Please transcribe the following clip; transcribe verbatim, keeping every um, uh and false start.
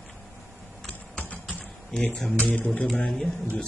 एक हमने ये टोटल बना लिया, दूसरा।